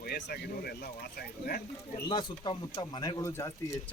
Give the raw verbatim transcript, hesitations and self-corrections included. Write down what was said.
ವಯಸ್ಸಾಗಿರೋರು ಎಲ್ಲ ವಾಸ ಇದ್ದಾರೆ. ಎಲ್ಲ ಸುತ್ತಮುತ್ತ ಮನೆಗಳು ಜಾಸ್ತಿ ಹೆಚ್ಚು.